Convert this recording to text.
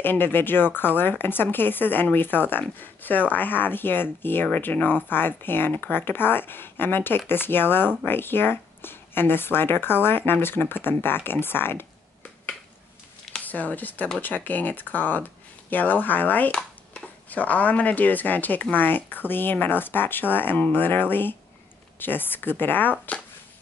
Individual color in some cases and refill them. So I have here the original 5-pan corrector palette. I'm going to take this yellow right here and this lighter color, and I'm just going to put them back inside. So just double checking, it's called Yellow Highlight. So all I'm going to do is going to take my clean metal spatula and literally just scoop it out.